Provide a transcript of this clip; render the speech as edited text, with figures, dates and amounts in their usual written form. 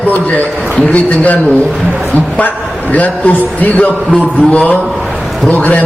Projek Negeri Terengganu 432 program.